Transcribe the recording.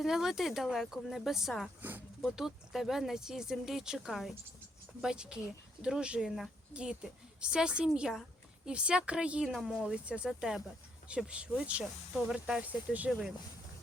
Не лети далеко в небеса, бо тут тебе на цій землі чекають батьки, дружина, діти, вся сім'я і вся країна молиться за тебе, щоб швидше повертався ти живим.